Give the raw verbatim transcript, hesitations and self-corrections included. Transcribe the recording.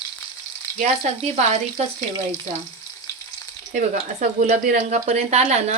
Gas अगदी बारीकच ठेवायचा. हे बघा, असा गुलाबी रंगापर्यंत आला ना.